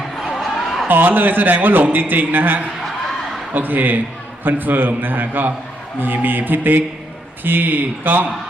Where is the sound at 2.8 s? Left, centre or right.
Centre.